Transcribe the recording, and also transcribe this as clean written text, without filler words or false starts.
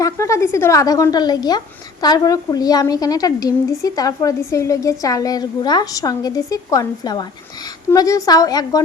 ঢাকনাটা দিছি ধরো আধা ঘন্টার লেগিয়া, তারপরে খুলিয়ে আমি এখানে একটা ডিম দিছি, তারপরে দিছি হইল গিয়ে চালের গুঁড়া, সঙ্গে দিছি কর্নফ্লাওয়ার। তোমরা যদি চাও 1 ঘন্টা।